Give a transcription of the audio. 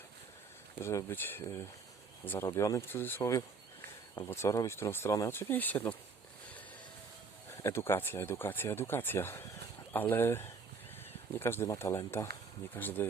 Żeby być zarobionym w cudzysłowie, albo co robić, w którą stronę. Oczywiście, no, edukacja, edukacja, edukacja, ale nie każdy ma talenta, nie każdy.